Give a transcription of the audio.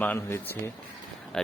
নির্মাণ হয়েছে।